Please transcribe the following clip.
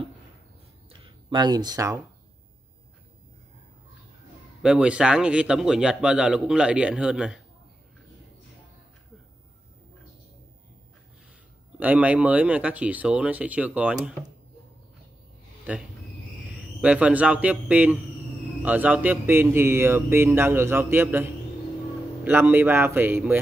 3.600. Về buổi sáng thì cái tấm của Nhật bao giờ nó cũng lợi điện hơn này. Đây, máy mới mà các chỉ số nó sẽ chưa có nhé. Đây. Về phần giao tiếp pin, ở giao tiếp pin thì pin đang được giao tiếp đây, 53,12.